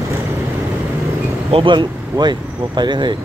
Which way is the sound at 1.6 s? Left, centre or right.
Right.